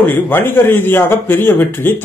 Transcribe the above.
வணிக ரீதியாக பெரிய வெற்றியை.